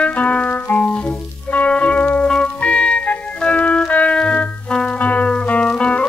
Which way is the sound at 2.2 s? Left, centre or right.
Left.